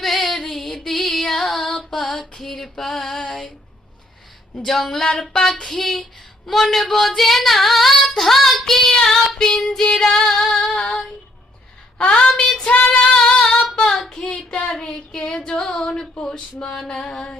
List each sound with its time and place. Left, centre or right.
0.0 s female singing: centre
4.6 s speech: centre
5.6 s female singing: centre
8.2 s child singing: centre
9.3 s speech: centre
10.5 s female singing: centre
11.9 s female singing: left
12.6 s female singing: left
13.0 s singing: centre
13.9 s child singing: centre
14.7 s speech: centre
15.3 s female singing: left